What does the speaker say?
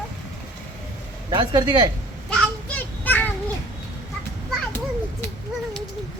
Dance करते काय?